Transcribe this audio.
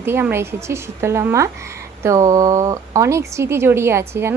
দিয়ে আমরা এসেছি শীতলা মা। তো অনেক স্মৃতি জড়িয়ে আছে জানো।